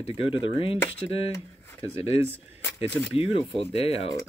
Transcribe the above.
To go to the range today because it's a beautiful day out.